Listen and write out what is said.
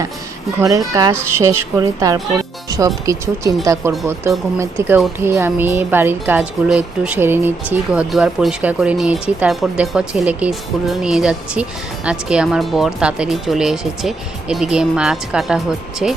ঘরের কাজ শেষ করে তারপর সব কিছু চিন্তা করব। তো ঘুমের থেকে উঠেই আমি বাড়ির কাজগুলো একটু সেরে নিচ্ছি, ঘর দুয়ার পরিষ্কার করে নিয়েছি। তারপর দেখো ছেলেকে স্কুলে নিয়ে যাচ্ছি। আজকে আমার বর তাড়াতাড়ি চলে এসেছে। এদিকে মাছ কাটা হচ্ছে।